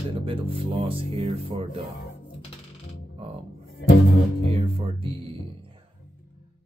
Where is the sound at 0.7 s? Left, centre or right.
Right.